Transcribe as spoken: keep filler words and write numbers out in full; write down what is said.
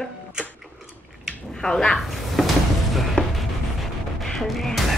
好辣，好辣呀！